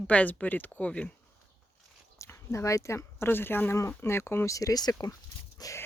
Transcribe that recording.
Безборідкові. Давайте розглянемо на якомусь ірисику.